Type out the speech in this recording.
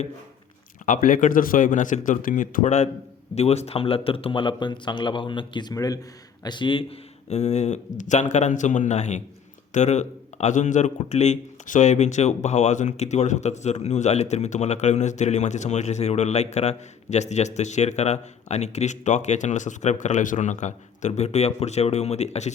आपल्याकडे जर सोयाबीन असेल तर तुम्ही थोडा दिवस थांबला तर तुम्हाला पण चांगला भाव नक्कीच मिळेल, अशी जाणकारांचं म्हणणं आहे. तर अजून जर कुठले सोयाबीनचे भाव अजून किती वाढू शकतात, जर न्यूज आले तर मी तुम्हाला कळवूनच दिलेली माहिती समजली असेल व्हिडिओ लाईक करा, जास्तीत जास्त शेअर करा आणि क्रिश टॉक या चॅनलला सबस्क्राईब करायला विसरू नका. तर भेटूया पुढच्या व्हिडिओमध्ये अशीच.